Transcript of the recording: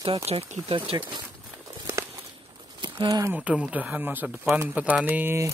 Kita cek, kita cek. Mudah-mudahan masa depan petani.